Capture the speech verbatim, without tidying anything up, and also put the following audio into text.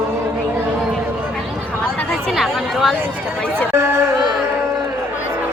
খাবারটা খাইছি না, এখন জল চেষ্টা পাইছে।